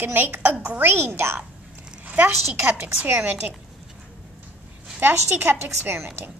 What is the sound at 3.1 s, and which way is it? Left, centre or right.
Speech, right.